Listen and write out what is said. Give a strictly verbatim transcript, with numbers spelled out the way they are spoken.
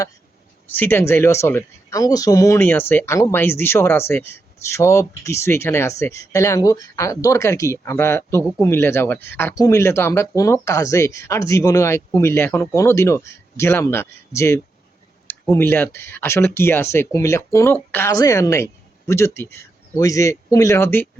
সিটাং যাইলেও চলে। আঙ্গো চৌমুহনী আছে, আঙ্গো মাইজদি শহর আছে, সব কিছু এখানে আছে। তাহলে আঙ্গো দরকার কি আমরা তবু কুমিল্লা যাওয়ার? আর কুমিল্লা তো আমরা কোনো কাজে আর জীবনে কুমিল্লা এখনো কোনো দিনও গেলাম না যে কুমিল্লা আসলে কি আছে। কুমিল্লা কোনো কাজে আর নাই, বুঝতি? ওই যে কুমিল্লার হদি।